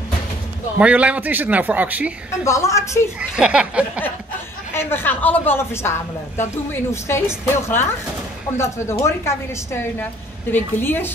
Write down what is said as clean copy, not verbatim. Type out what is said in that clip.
Marjolein, wat is het nou voor actie? Een ballenactie. En we gaan alle ballen verzamelen. Dat doen we in Oegstgeest heel graag. Omdat we de horeca willen steunen, de winkeliers.